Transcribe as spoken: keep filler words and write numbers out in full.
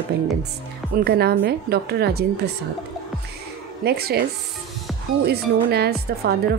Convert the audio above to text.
Independence. उनका नाम है doctor Rajendra Prasad. Next is, who is known as the father of